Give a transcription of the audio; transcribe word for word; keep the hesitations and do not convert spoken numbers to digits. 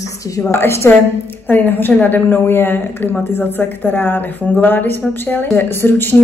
Stěžovat. A ještě tady nahoře nade mnou je klimatizace, která nefungovala, když jsme přijeli. Zruční.